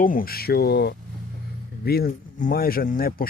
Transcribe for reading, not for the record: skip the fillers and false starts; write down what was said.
Тому, що він майже не